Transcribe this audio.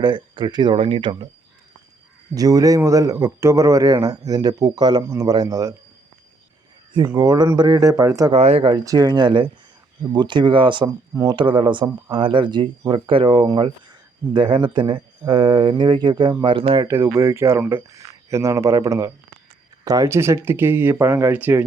കൃഷി തുടങ്ങിയിട്ടുണ്ട്. ജൂലൈ മുതൽ ഒക്ടോബർ വരെയാണ് ഇതിൻ്റെ പൂക്കാലം എന്ന് പറയുന്നത്. ഈ ഗോൾഡൻ ബെറിയുടെ പഴുത്ത കായ കഴിച്ചു കഴിഞ്ഞാൽ ബുദ്ധിവികാസം, മൂത്രതടസ്സം, അലർജി, വൃക്കരോഗങ്ങൾ, ദഹനത്തിന് എന്നിവയ്ക്കൊക്കെ മരുന്നായിട്ട് ഇത് ഉപയോഗിക്കാറുണ്ട് എന്നാണ് പറയപ്പെടുന്നത്. കാഴ്ചശക്തിക്ക് ഈ പഴം കഴിച്ചു കഴിഞ്ഞാൽ.